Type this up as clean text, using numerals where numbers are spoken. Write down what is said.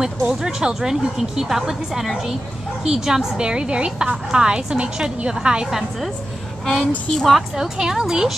With older children who can keep up with his energy. He jumps very, very high, so make sure that you have high fences. And he walks okay on a leash.